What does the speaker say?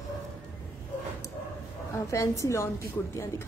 Fancy lawn की कुर्तियाँ दिखा।